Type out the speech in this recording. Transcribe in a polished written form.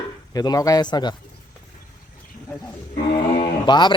ह्याचं नाव काय आहे सांगा. बाप.